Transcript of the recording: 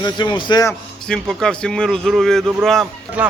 На цьому все. Всім пока, всім миру, здоров'я і добра.